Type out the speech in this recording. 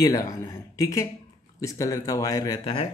ये लगाना है, ठीक है। इस कलर का वायर रहता है।